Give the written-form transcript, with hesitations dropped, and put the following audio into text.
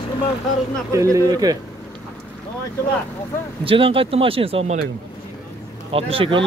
52. Nechadan qaytdi mashina? Assalomu alaykum. 62.